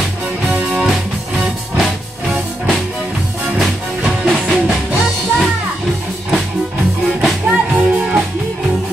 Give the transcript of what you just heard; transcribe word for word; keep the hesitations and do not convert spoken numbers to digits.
不思議だった。誰にも響。